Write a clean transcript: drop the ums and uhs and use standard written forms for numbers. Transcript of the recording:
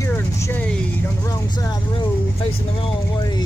You're in shade on the wrong side of the road, facing the wrong way.